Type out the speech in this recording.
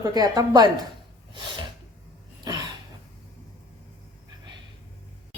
ते आता बंद.